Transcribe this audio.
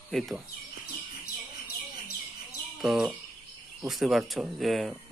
এই তো বুঝতে পারছো যে।